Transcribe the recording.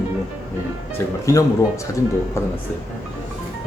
예, 제가 기념으로 사진도 받아놨어요.